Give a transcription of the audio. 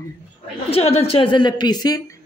انت غادا لتازا la piscine.